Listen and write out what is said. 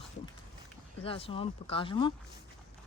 Зараз ми вам покажемо.